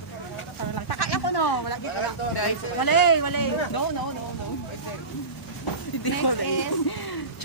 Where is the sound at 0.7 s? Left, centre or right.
Left.